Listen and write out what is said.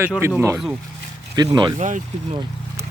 Під ноль. Лозу. Під ноль. Обрізають під ноль.